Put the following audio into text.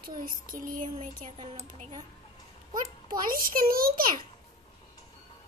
तो इसके लिए हमें क्या करना पड़ेगा? What polish करनी है क्या?